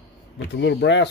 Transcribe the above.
But the little brass